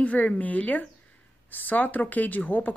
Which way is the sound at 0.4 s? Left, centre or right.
Left.